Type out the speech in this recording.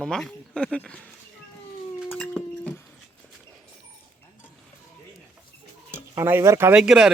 ஆனால் இவர் கதைக்கிறார்.